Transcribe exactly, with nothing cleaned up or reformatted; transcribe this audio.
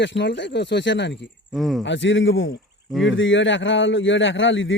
కృష్ణ వాళ్ళది శ్మశానానికి. ఉమ్. ఆ సీలింగ్ భూమి వీడిది ఏడు ఎకరాలు, ఏడు ఎకరాలు ఇది.